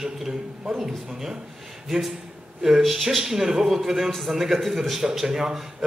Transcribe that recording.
Który marudów, no nie? Więc ścieżki nerwowe odpowiadające za negatywne doświadczenia,